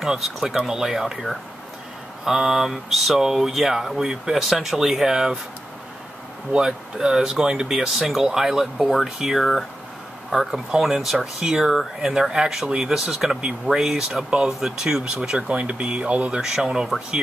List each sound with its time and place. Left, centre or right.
0.0 s speech: centre
2.2 s speech: centre
6.5 s speech: centre
15.2 s speech: right
16.3 s speech: centre